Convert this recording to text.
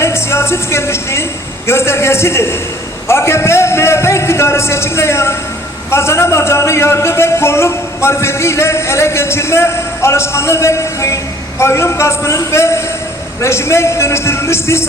Siyasi tükenmişliğin göstergesidir. AKP, MHP iktidarı seçimle kazanamayacağını yargı ve kolluk marifetiyle ele geçirme alışkanlığı ve kayyum gaspının ve rejime dönüştürülmüş bir